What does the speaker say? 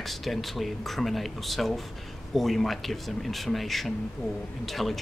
Accidentally incriminate yourself, or you might give them information or intelligence.